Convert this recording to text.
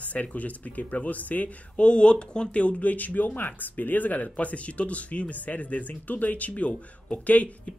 Série que eu já expliquei pra você, ou outro conteúdo do HBO Max, beleza, galera? Pode assistir todos os filmes, séries, desenho, tudo da HBO, ok? E